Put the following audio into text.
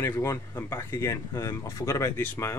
Everyone, I'm back again. I forgot about this male.